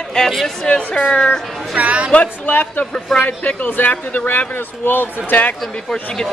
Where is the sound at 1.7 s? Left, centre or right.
Right.